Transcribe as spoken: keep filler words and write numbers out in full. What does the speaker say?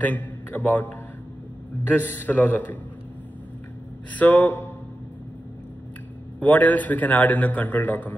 Think about this philosophy. So what else we can add in the control document?